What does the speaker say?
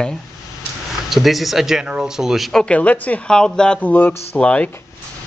Okay, so this is a general solution. Okay, let's see how that looks like.